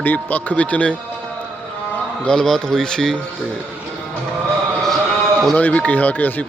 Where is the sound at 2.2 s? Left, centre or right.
Centre.